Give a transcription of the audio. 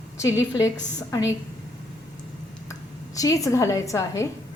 Chilli flakes आणि चीज घालायचं आहे.